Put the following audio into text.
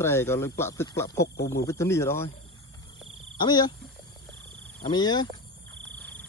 ស្រែក៏លើផ្លាក់ទឹកផ្លាក់ភុកក៏មើលវេទនាដល់ហើយអាមីអាមី។